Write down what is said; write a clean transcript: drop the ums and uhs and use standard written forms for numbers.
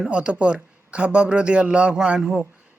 অতঃপর খাব্বাব রাদিয়াল্লাহু আনহু।